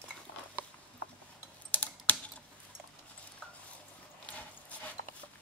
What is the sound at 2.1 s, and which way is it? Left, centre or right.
Typing, left.